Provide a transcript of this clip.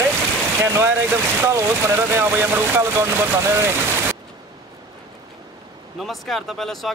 यहाँ नुहाएर एकदम शीतल होस् भनेर चाहिँ अब यहाँबाट उकालो चढ्नुपर्छ भनेर। नमस्कार, तपाईँलाई स्वागत।